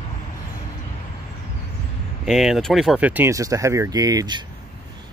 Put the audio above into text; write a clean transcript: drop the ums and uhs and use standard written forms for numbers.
And the 2415 is just a heavier gauge.